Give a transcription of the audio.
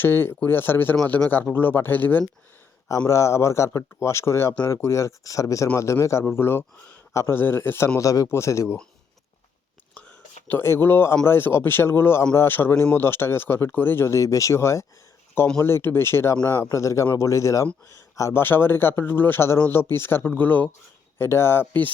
সেই কুরিয়ার সার্ভিসের মাধ্যমে কার্পেটগুলো পাঠিয়ে দিবেন। আমরা আবার কার্পেট ওয়াশ করে আপনার কুরিয়ার সার্ভিসের মাধ্যমে কার্পেটগুলো আপনাদের স্থান মোতাবেক পৌঁছে দিব। তো এগুলো আমরা অফিসিয়ালগুলো আমরা সর্বনিম্ন 10 টাকা স্কোয়ার ফিট করি, যদি বেশি হয়, কম হলে একটু বেশি, এটা আমরা আপনাদেরকে বলেই দিলাম। আর বাসাবাড়ির কার্পেটগুলো সাধারণত পিস কার্পেটগুলো এটা পিস।